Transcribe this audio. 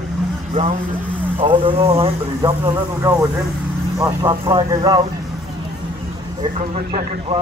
Round all the line, but he's having a little go with him. Last lap flag is out. Here comes the checkered flag.